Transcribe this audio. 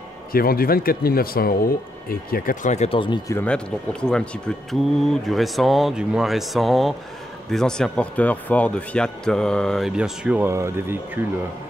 Qui est vendu 24 900 € et qui a 94 000 km. Donc on trouve un petit peu tout, du récent, du moins récent, des anciens porteurs Ford, Fiat et bien sûr des véhicules.